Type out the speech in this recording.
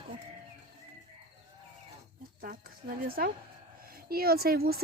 Так, зав'язав. І оцей вусик.